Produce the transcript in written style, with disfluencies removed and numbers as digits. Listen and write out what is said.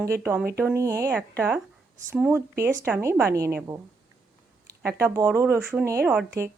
সঙ্গে টমেটো নিয়ে একটা স্মুথ পেস্ট আমি বানিয়ে নেব। একটা বড় রসুনের অর্ধেক।